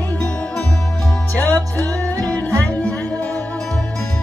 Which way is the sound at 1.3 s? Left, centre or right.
Left.